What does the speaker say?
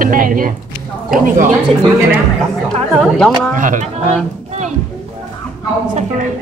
Cái này cũng giống thịt Giống nó.